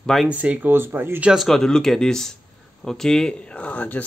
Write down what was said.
buying Seikos, but you just got to look at this. Okay, just